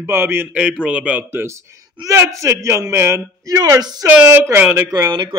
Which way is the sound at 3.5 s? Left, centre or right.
Right.